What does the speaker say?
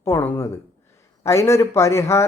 ഉണങ്ങുന്നത്. അതിനൊരു പരിഹാരം.